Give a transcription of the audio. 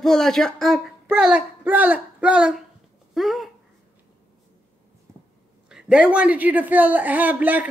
Pull out your umbrella, umbrella, umbrella. Mm-hmm. They wanted you to have lack of